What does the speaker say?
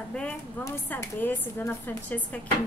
Saber? Vamos saber se Dona Francesca.